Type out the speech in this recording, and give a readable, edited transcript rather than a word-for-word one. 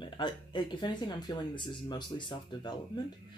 Like, if anything, I'm feeling this is mostly self-development.